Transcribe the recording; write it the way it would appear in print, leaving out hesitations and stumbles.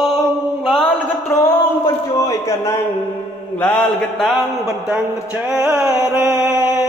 Lal gơt trong bơ̆n choi kơnang, lal gơt đang bơ̆n dang chere.